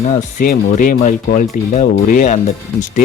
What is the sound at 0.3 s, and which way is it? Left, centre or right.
Speech, left.